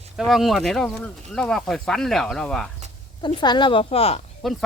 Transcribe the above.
แต่ว่างวดนี้เราว่าข่อยฝันแล้วเราว่า เพิ่นฝันแล้วบ่พ่อ เพิ่น